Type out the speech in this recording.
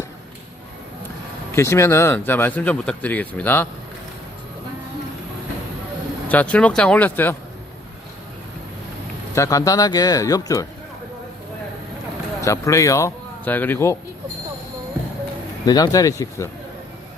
계시면은 자, 말씀 좀 부탁드리겠습니다. 자, 출목장 올렸어요. 자, 간단하게 옆줄. 자, 플레이어. 자, 그리고 4장짜리 6.